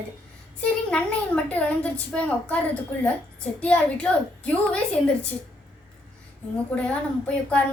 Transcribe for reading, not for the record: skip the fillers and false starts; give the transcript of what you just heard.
சரி, நன்னையன் மட்டும் எழுந்திருச்சு போய் அங்கே உட்கார்றதுக்குள்ள செட்டியார் வீட்டில் ஒரு கியூவே சேர்ந்துருச்சு. இவங்க கூடயா நம்ம போய் உட்காரணும்.